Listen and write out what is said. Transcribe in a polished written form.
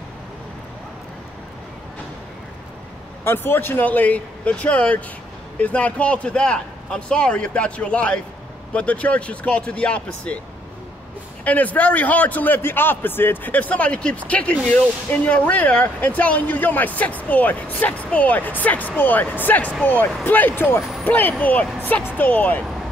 Unfortunately, the church is not called to that. I'm sorry if that's your life, but the church is called to the opposite. And it's very hard to live the opposite if somebody keeps kicking you in your rear and telling you you're my sex boy, sex boy, sex boy, sex boy, play toy, playboy, sex toy.